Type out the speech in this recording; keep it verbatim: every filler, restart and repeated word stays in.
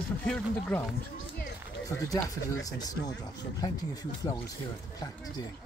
Preparing the ground for the daffodils and snowdrops. We're planting a few flowers here at the plaque today.